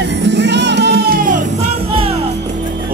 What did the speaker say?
Bravo! Salla!